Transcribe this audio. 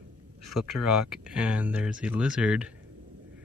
Flipped a rock and there's a lizard.